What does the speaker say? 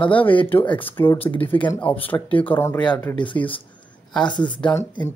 Another way to exclude significant obstructive coronary artery disease, as is done in